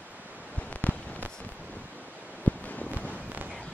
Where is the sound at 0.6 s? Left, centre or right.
Left.